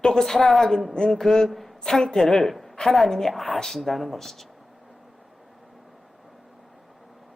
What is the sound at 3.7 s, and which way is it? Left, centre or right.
Speech, centre.